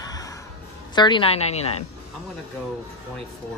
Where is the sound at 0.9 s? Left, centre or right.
Centre.